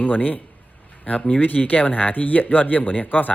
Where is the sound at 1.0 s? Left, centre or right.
Left.